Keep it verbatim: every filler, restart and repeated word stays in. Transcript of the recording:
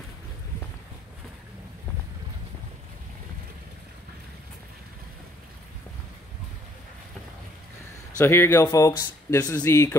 So here you go, folks. This is the